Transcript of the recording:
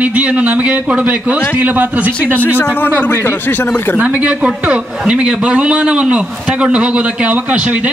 ನಿಧಿಯನ್ನು ನಮಗೆ ಕೊಡಬೇಕು. ಸ್ಟೀಲ್ ಪಾತ್ರ ಸಿಕ್ಕಿದ್ದನ್ನು ನೀವು ತಗೊಂಡು ಹೋಗಬೇಡಿ, ನಮಗೆ ಕೊಟ್ಟು ನಿಮಗೆ ಬಹುಮಾನವನ್ನು ತಗೊಂಡು ಹೋಗುವುದಕ್ಕೆ ಅವಕಾಶವಿದೆ.